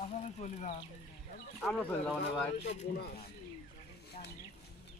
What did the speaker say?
আমরা চলে যাবো না ভাই।